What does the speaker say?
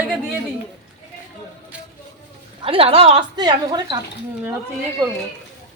দিয়ে দিই। আরে দাঁড়াও আসতে, আমি ওখানে হচ্ছে ইয়ে করবো।